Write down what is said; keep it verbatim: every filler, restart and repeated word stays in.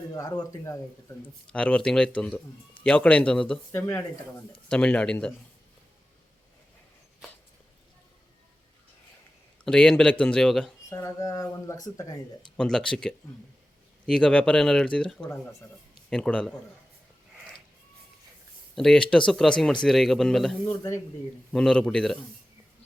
ಇದು ಆರೂವರೆ ತಿಂಗಳಾಗೈತೆ ತಂದು. ಆರೂವರೆ ತಿಂಗಳಾಯ್ತು ತಂದು. ಯಾವ ಕಡೆಯಿಂದ ತಂದದ್ದು? ತಮಿಳ್ನಾಡಿನ ತಗೊಬಂದೆ. ತಮಿಳ್ನಾಡಿಂದ. ಅಂದರೆ ಏನು ಬೆಲೆಗೆ ತಂದ್ರಿ ಇವಾಗ? ಸರ್, ಆಗ ಒಂದು ಲಕ್ಷಕ್ಕೆ ತಗೊಂಡಿದ್ದೆ. ಒಂದು ಲಕ್ಷಕ್ಕೆ. ಈಗ ವ್ಯಾಪಾರ ಏನಾರು ಹೇಳ್ತಿದ್ರೆ? ಕೊಡಲ್ಲ ಸರ್ ಅದು. ಏನು ಕೊಡಲ್ಲ? ಅಂದರೆ ಎಷ್ಟು ಹಸು ಕ್ರಾಸಿಂಗ್ ಮಾಡಿಸಿದ್ದೀರಾ ಈಗ ಬಂದಮೇಲೆ? ಮುನ್ನೂರು ದನಿಗೆ ಬಿಟ್ಟಿದ್ದೀನಿ. ಮುನ್ನೂರು ಬಿಟ್ಟಿದ್ದೀರ.